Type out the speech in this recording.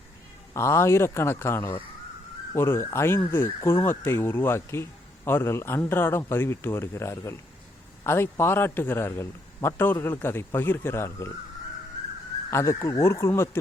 ஆயிரக்கணக்கானவர் ஒரு 5 குழுமத்தை உருவாக்கி அவர்கள் அன்றாடம் பதிவிட்டு வருகிறார்கள். அதை பாராட்டுகிறார்கள், மற்றவர்களுக்கு அதை பகிர்கிறார்கள். அந்த ஒரு குழுமத்தில்.